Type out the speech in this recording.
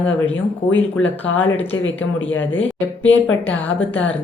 வழியும் கோயிலுக்குள்ள கால் எடுத்தே வைக்க முடியாது. எப்பேற்பட்ட ஆபத்தா.